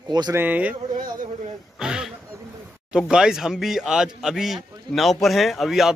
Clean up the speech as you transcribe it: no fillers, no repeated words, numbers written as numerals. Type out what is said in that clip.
कोस रहे हैं ये। तो गाइस हम भी आज अभी नाव पर हैं। अभी आप।